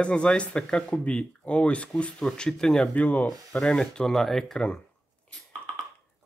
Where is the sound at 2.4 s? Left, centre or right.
Centre.